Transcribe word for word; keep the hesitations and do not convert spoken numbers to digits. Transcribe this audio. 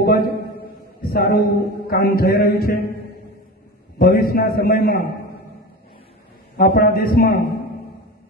ખૂબ જ સારું કામ થઈ રહ્યું છે. ભવિષ્યના સમયમાં આપણા દેશમાં.